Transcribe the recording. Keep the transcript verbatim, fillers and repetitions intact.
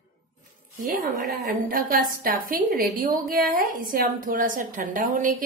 ये हमारा अंडा का स्टफिंग रेडी हो गया है। इसे हम थोड़ा सा ठंडा होने के।